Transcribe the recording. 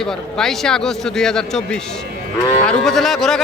এবার 22শে আগস্ট 2024 আর উপজেলা ঘোড়াঘাট।